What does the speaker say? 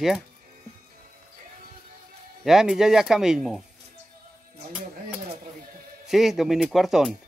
¿Ya? Ya semilla de acá mismo. No, señor, de la otra finca. Sí, Dominico Artón.